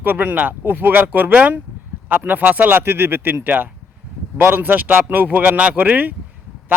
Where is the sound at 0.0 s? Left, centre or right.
Right.